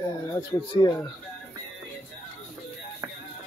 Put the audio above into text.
Yeah, that's what's here.